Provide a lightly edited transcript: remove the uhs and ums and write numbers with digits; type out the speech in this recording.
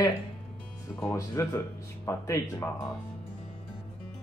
少しずつ引っ張っていきます。